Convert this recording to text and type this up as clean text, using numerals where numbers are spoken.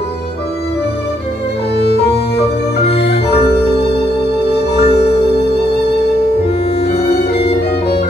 (no speech)